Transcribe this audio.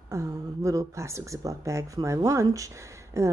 Little plastic Ziploc bag for my lunch. And then